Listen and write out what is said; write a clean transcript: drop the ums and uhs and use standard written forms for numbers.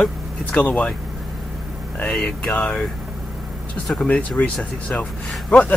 Oh, it's gone away. There you go. Just took a minute to reset itself. Right,